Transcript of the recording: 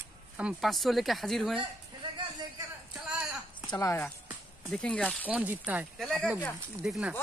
हम 500 लेके हाजिर हुए, चला आया। देखेंगे आप कौन जीतता है, आप लोग देखना।